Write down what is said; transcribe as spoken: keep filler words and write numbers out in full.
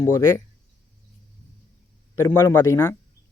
போது பெரும்பாலும் பார்த்திங்கன்னா.